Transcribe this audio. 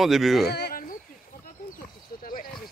Au début, ouais. Généralement, tu te rends pas compte quand tu sautes après.